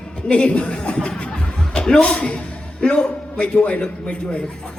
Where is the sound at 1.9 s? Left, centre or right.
Left.